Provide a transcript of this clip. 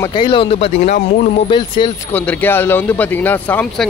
நம்ம கையில் வந்து பார்த்தீங்கன்னா 3 மொபைல் சேல்ஸ்க்கு வந்திருக்கு. அதில் வந்து பார்த்தீங்கன்னா சாம்சங்.